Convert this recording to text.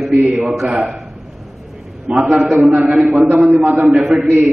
చెప్పి ఒక మాట్లాడుతూ ఉన్నారు. కానీ కొంతమంది మాత్రం డెఫినెట్లీ.